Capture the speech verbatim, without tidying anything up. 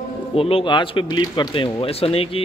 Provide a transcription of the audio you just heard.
वो लोग आज पे बिलीव करते हैं। वो ऐसा नहीं कि।